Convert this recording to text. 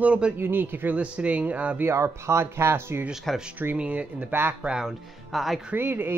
Little bit unique if you're listening via our podcast or you're just kind of streaming it in the background. I created